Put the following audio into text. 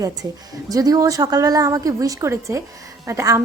গেছে। যদিও ও সকালবেলা আমাকে উইশ করেছে, বাট আমি।